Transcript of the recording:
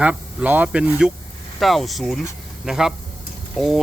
ครับล้อเป็นยุค 90 นะครับ O